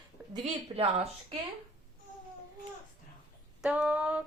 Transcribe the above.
Дві пляшки. Так.